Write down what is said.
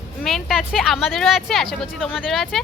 Meant আছে, আমাদেরও আছে, আশা করছি তোমাদেরও আছে।